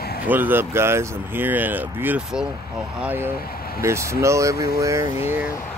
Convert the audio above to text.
What is up, guys? I'm here in a beautiful Ohio. There's snow everywhere here.